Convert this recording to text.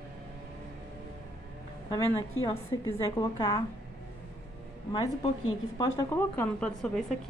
Tá vendo aqui, ó? Se você quiser colocar mais um pouquinho aqui, você pode estar colocando pra dissolver isso aqui.